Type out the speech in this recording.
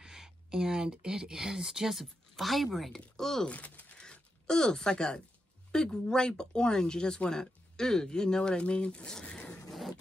And it is just vibrant. Ooh, ooh, it's like a big ripe orange. You just want to, ooh, you know what I mean?